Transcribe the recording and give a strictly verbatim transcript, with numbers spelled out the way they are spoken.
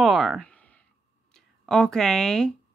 Okay.